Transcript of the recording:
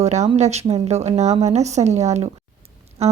రామలక్ష్మణులు నా మనస్సల్యాలు.